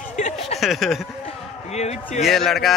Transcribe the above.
ये लड़का।